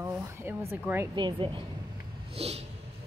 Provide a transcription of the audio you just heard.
It was a great visit.